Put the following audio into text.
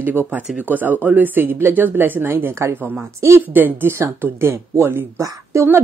Labour Party, because I will always say, it just be like saying na dem carry for mouth. If dem dish am to them, they will not.